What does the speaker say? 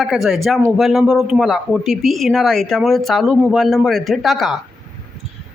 टाकायचा आहे. ज्या मोबाईल नंबरवर तुम्हाला OTP येणार आहे, त्यामुळे चालू मोबाईल नंबर येथे टाका.